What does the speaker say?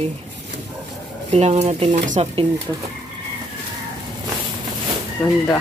Kailangan natin ng sapin to. Ganda.